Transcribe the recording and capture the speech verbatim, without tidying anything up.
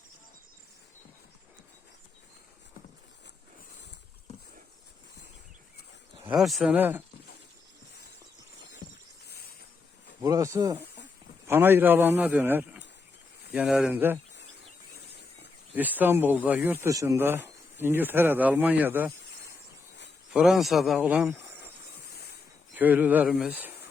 Her sene burası panayır alanına döner genelinde. İstanbul'da, yurt dışında, İngiltere'de, Almanya'da, Fransa'da olan köylülerimiz.